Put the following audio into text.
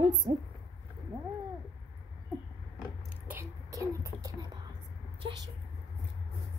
Can I pause? Cheshire.